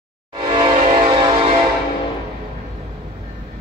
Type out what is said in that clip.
(no speech)